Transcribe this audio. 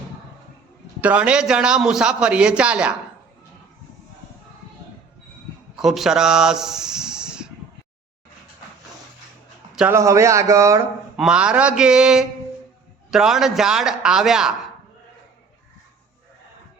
ત્રણે જણા મુસાફરીએ ચાલ્યા. ખૂબ સરસ. ચાલો, હવે આગળ. માર્ગે ત્રણ ઝાડ આવ્યા.